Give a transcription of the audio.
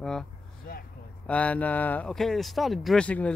Exactly. And okay, it started drizzling a